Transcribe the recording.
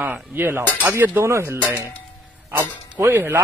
हाँ ये हिलाओ। अब ये दोनों हिल रहे हैं। अब कोई हिला।